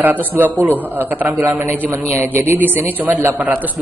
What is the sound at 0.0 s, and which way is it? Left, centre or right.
A woman's voice, right.